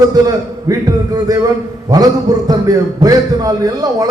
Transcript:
வீட்டில் இருக்கிற தேவன், வலது புறத்தனுடைய புயத்தினால் எல்லாம்.